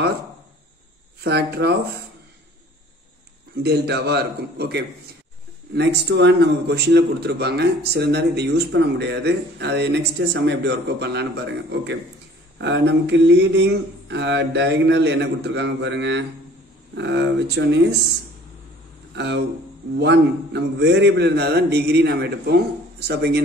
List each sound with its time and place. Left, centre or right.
1.2 s a man's voice: right
3.6 s a man's voice: right
19.1 s a man's voice: right